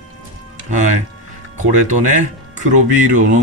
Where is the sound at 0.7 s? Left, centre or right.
Centre.